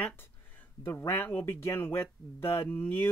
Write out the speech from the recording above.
The rant will begin with the new